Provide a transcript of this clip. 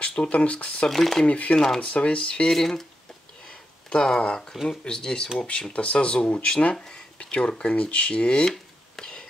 Что там с событиями в финансовой сфере? Так, ну здесь, в общем-то, созвучно. Пятерка мечей.